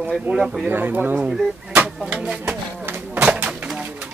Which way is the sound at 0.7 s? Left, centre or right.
Right.